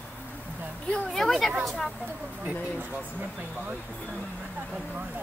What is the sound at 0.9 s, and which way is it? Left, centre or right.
Speech, centre.